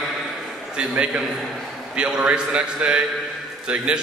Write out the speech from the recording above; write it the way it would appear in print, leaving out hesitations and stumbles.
to make them be able to race the next day, to ignition.